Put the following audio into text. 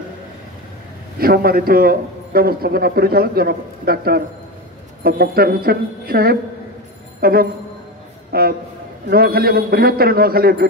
সম্মানিত ব্যবস্থাপনা পরিচালক জনাব ডাক্তার মোক্তার হোসেন সাহেব এবং নোয়াখালী এবং বৃহত্তর নোয়াখালীর।